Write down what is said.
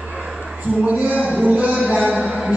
Semuanya gula dan.